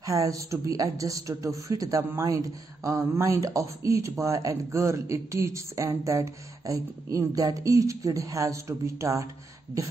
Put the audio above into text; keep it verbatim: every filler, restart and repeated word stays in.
Has to be adjusted to fit the mind uh, mind of each boy and girl it teaches and that uh, in that each kid has to be taught differently.